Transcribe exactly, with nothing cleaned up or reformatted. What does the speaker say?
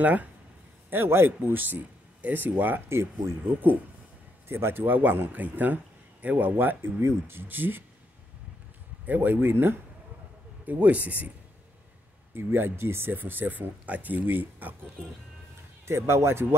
Ńlá, ẹ wá èpo osè, ẹ sì wá èpo ìrókò. Tí ẹ bá ti wá wá àwọn nǹkan yìí tán, ẹ wá wá ewé òjìjí, ẹ wá ewé iná, ewé èsìsì, ewé ajé sẹfúnsẹfún àti ewé àkókò. Tí ẹ bá wá ti wá.